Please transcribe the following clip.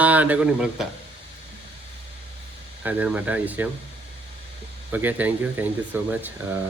అంటే కూడా నేను పలుకుతా. అదనమాట విషయం. Okay, thank you, thank you so much.